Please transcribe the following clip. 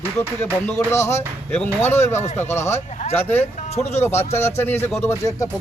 2টো থেকে বন্ধ করে দেওয়া হয় এবং ওয়ান ওয়ের ব্যবস্থা করা হয়, যাতে ছোট ছোট বাচ্চা কাচ্চা নিয়ে এসে গতবার যে একটা।